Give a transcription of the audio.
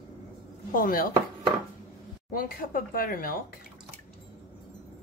Whole milk, 1 cup of buttermilk.